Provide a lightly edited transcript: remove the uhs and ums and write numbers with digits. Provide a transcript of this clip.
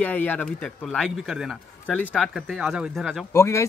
है यार अभी तक तो लाइक भी कर देना। चलिए स्टार्ट करते हैं, आ जाओ इधर आ जाओ। Okay guys.